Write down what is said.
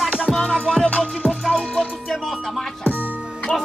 Mano, agora eu vou te mostrar o quanto cê mostra, marcha.